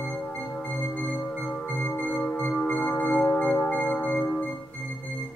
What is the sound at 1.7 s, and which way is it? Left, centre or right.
Music, left.